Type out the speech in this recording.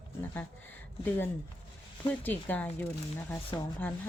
นะคะ เดือนพฤศจิกายนนะคะ